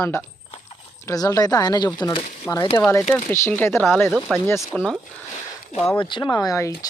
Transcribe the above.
అంట. రిజల్ట్ అయితే ఆయనే చెబుతున్నాడు. మనమైతే వాళ్ళైతే ఫిషింగ్కి అయితే రాలేదు, పని చేసుకున్నాం, బాగా వచ్చిన మనం.